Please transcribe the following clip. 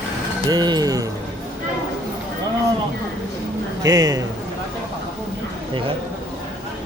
เย้ โอเค โอเคครับ